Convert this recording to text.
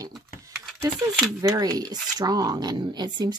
This is very strong and it seems